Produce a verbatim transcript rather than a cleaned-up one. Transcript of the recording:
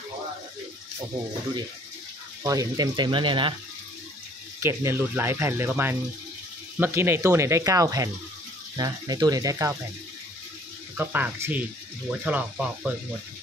โอ้โห ดูดิ พอเห็นเต็มๆแล้วเนี่ยนะ เกล็ดเนี่ยหลุดหลายแผ่นเลยประมาณ เมื่อกี้ในตู้เนี่ยได้เก้าแผ่น นะ ในตู้เนี่ยได้เก้าแผ่น แล้วก็ปากฉีกหัวถลอกปอกเปิกหมด